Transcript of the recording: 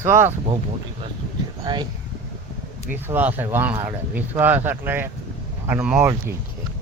વિશ્વાસ બહુ મોટી વસ્તુ છે ભાઈ. વિશ્વાસ એ વાણ આડે. વિશ્વાસ એટલે અનમોલ ચીજ છે.